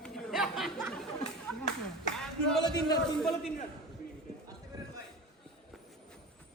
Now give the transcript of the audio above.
3 বলে 3 রান, 3 বলে 3 রান।